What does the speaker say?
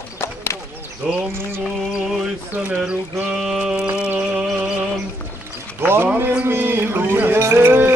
Domnului să ne rugăm. Doamne miluiește!